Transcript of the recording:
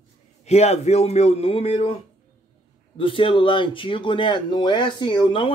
Reaver o meu número do celular antigo, né? Não é assim, eu não